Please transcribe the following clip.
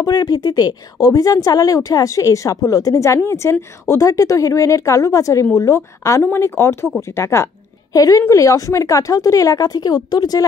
খবরের ভিত্তিতে অভিযান চালালে উঠে আসে এই সাফল্য। তিনি জানিয়েছেন, উদ্ধারকৃত হেরোইনের কালোবাজারি মূল্য আনুমানিক 0.5 কোটি টাকা। হেরোইনগুলি অসমের কাঁঠালতলী এলাকা থেকে উত্তর জেলা।